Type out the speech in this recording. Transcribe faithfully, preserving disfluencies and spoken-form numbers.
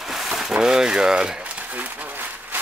Oh, God.